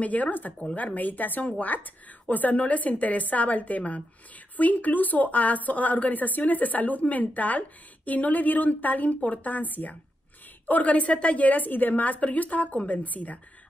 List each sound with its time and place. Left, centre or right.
0.0 s a woman's voice: left